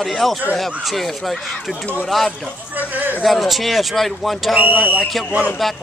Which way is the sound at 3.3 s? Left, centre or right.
Centre.